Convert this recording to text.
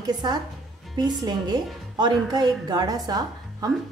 के साथ पीस लेंगे और इनका एक गाढ़ा सा हम